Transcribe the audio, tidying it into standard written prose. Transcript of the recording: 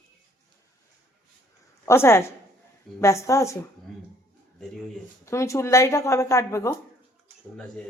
ও sir, ব্যস্ত আছো? দেরি হয়ে যাচ্ছে। তুমি চুলদাড়িটা কবে কাটবে গো? সন্ন্যাসী।